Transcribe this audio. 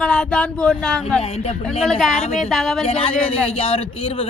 தான் போனாங்க. எங்களுக்கு யாருமே தகவல் சொல்லல. ஒரு தீர்வு.